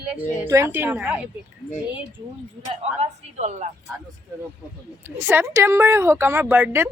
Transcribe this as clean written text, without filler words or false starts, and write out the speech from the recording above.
29। May, June, July, অগাস্টই ধরলাম। সেপ্টেম্বরে হোক, আমার বার্থডে।